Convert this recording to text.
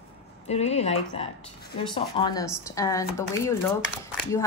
They really like that. You're so honest, and the way you look, you